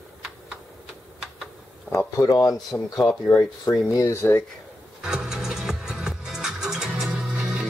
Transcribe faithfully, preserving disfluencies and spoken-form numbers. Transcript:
I'll put on some copyright free music.